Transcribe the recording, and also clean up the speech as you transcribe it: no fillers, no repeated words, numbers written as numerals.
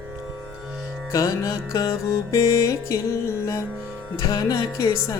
ಕನಕವು ಬೇಕಿಲ್ಲ ಧನಕ್ಕೆ.